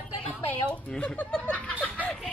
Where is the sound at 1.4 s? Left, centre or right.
Left.